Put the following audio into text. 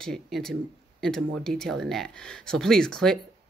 into more detail than that. So please click.